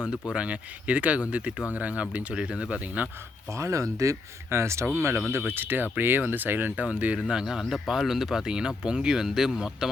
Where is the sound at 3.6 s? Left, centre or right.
Right.